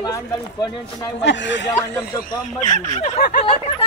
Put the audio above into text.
मान बालू कने तो नहीं मजबूर जमाना में तो कम मजबूर।